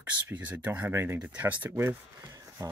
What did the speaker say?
Because I don't have anything to test it with.